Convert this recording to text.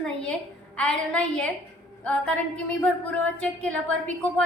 नाही आहे, ॲड नाही आहे, कारण की मी भरपूर चेक केलं, पर पिको.